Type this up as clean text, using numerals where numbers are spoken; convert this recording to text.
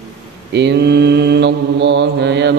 إن الله.